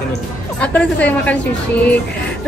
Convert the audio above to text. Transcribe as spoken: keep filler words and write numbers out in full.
Aku udah selesai makan sushi.